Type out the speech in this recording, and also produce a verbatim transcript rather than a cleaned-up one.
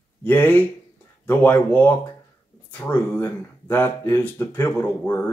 Yea, though I walk through, and that is the pivotal word.